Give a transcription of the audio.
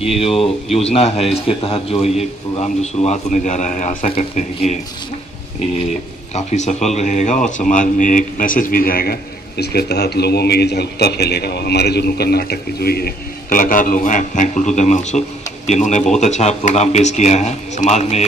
ये जो योजना है, इसके तहत जो ये प्रोग्राम जो शुरुआत होने जा रहा है, आशा करते हैं कि ये काफ़ी सफल रहेगा और समाज में एक मैसेज भी जाएगा। इसके तहत लोगों में ये जागरूकता फैलेगा। और हमारे जो नुक्कड़ नाटक के जो ये कलाकार लोग हैं, thankful to them also, इन्होंने बहुत अच्छा प्रोग्राम पेश किया है समाज में।